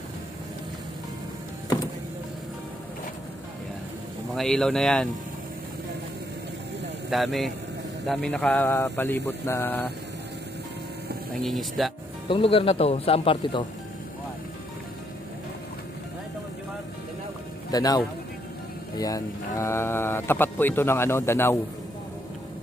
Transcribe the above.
Ayan. Yung mga ilaw na yan. Dami. Dami nakapalibot na nangingisda. Itong lugar na to, saan parte to? Danao. Ayan. Tapat po ito ng ano, Danao.